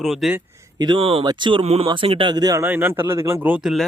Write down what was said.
Growth. இதுவும் வச்சு ஒரு 3 மாதம் கிட்ட ஆகுது. ஆனால் என்னன்னு தெரியல, இதுக்கெல்லாம் க்ரோத் இல்லை.